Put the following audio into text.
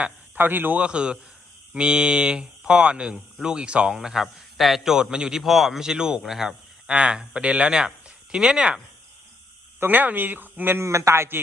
เท่าที่รู้ก็คือ มีพ่อหนึ่งลูกอีกสองนะครับ แต่โจทย์มันอยู่ที่พ่อไม่ใช่ลูกนะครับ ประเด็นแล้วเนี่ย ทีเนี้ยเนี่ย ตรงเนี้ยมันตายจริง